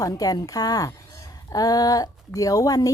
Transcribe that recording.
ขอนแก่นค่ะ เดี๋ยววันนี้